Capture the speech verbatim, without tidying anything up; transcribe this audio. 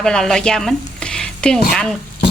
เวลาเรายำมัน ถึงการ